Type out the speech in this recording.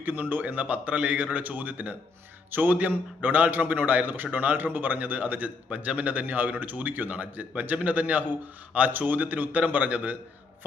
ക്കുന്നുണ്ടോ എന്ന പത്രലേഖകരുടെ ചോദ്യം ഡൊണാൾഡ് ട്രംപിനോടായിരുന്നു. പക്ഷെ ഡൊണാൾഡ് ട്രംപ് പറഞ്ഞത് അത് ബെഞ്ചമിൻ നെതന്യാഹുവിനോട് ചോദിക്കുമെന്നാണ്. ബെഞ്ചമിൻ നെതന്യാഹു ആ ചോദ്യത്തിന് ഉത്തരം പറഞ്ഞത്